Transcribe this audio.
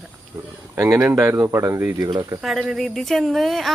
എങ്ങനെയുണ്ടായിരുന്നു പഠന രീതികളൊക്കെ? പഠന രീതി ചെന്ന്.